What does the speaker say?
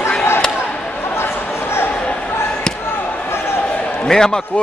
Mesma coisa.